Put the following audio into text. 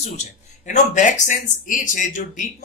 શું છે? એનો બેક સેન્સ એ છે, જો ડીપમાં.